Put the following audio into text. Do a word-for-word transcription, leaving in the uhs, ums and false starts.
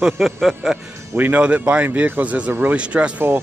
We know that buying vehicles is a really stressful